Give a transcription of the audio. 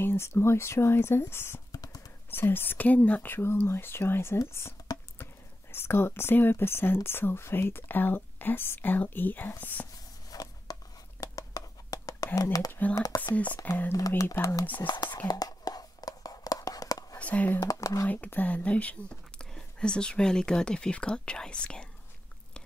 Moisturizers, so Skin Natural Moisturizers. It's got 0% sulfate SLES, and it relaxes and rebalances the skin. So, like the lotion, this is really good if you've got dry skin.